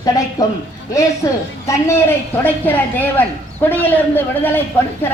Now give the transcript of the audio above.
கிடைக்கும். இயேசு கண்ணீரை துடைக்கிற தேவன், குடியிலிருந்து விடுதலை கொடுக்கிற.